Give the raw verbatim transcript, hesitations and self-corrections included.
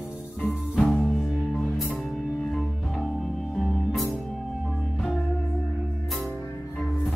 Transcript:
(no speech)